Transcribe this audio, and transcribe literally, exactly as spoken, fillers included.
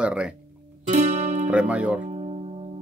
De re, re mayor.